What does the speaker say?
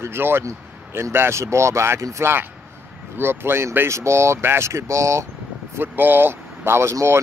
Jordan in basketball, but I can fly. Grew up playing baseball, basketball, football, but I was more